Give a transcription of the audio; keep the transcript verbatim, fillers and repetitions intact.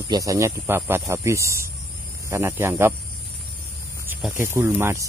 Biasanya dibabat habis karena dianggap sebagai gulma.